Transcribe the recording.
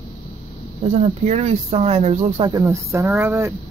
Doesn't appear to be signed. There's looks like in the center of it.